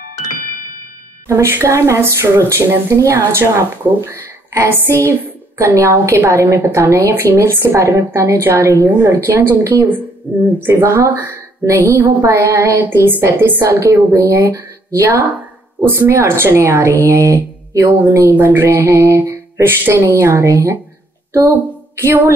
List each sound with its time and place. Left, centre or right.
1.2 s speech: right
9.6 s a woman's voice: right